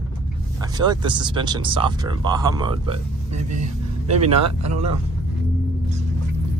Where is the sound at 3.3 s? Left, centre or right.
Right.